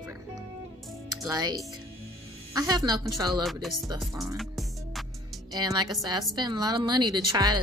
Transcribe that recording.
Like, I have no control over this stuff on. And like I said, I spent a lot of money to try to